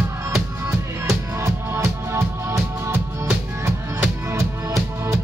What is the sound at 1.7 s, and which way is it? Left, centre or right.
Music, right.